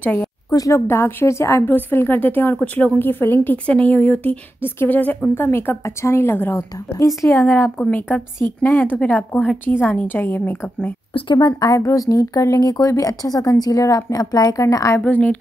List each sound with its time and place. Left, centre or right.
0.0 s a woman's voice: left
0.5 s speech: left
0.7 s a woman's voice: left
1.7 s speech: left
7.0 s a woman's voice: left
7.3 s speech: left
11.4 s speech: left
15.0 s speech: centre